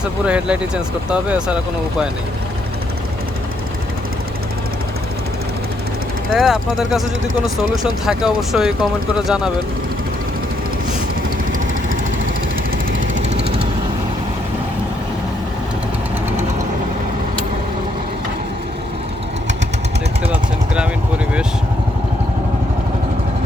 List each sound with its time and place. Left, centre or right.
0.0 s speech: centre
6.3 s speech: centre
8.0 s speech: centre
13.0 s jackhammer: right